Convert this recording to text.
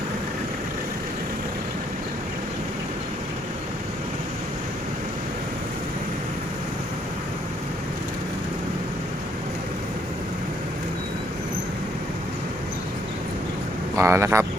มาแล้วนะครับ